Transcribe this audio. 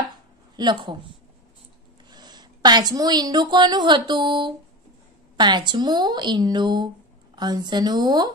લખો. પાંચમું ઈંડું કોનું હતું? પાંચમું ઈંડું હંસનું.